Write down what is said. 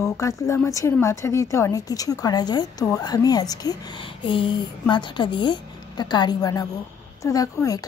কাতলা মাছের মাথা দিয়ে তো অনেক কিছুই করা যায়, তো আমি আজকে এই মাথাটা দিয়ে একটা কারি বানাবো। তো দেখো,